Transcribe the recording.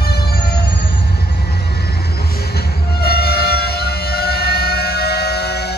(no speech)